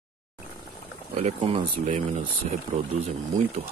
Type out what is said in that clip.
Olha como as lêminas se reproduzem muito